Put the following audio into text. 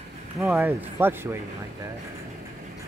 I don't know why it's fluctuating like that.